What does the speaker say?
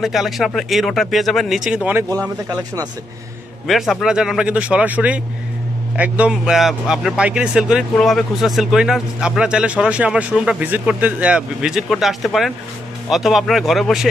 Collection আপনারা এই rota পেয়ে যাবেন। নিচে কিন্তু অনেক গোল আহমেদের কালেকশন আছে। ভিউয়ার্স, আপনারা জানেন আমরা কিন্তু সরাসরি একদম আপনার পাইকারি সেল করি, কোনোভাবে খুচরা সেল করি না। আপনারা চাইলে সরাসরি আমার শোরুমটা ভিজিট করতে আসতে পারেন, অথবা আপনারা ঘরে বসে।